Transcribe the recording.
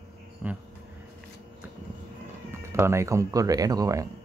Nha. Tờ này không có rẻ đâu các bạn.